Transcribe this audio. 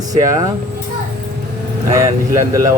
Siya. Ayan, silang dalawa.